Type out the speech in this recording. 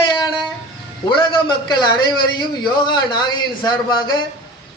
உலக மக்கள் அனைவரையும் யோகா நாகையின் சார்பாக.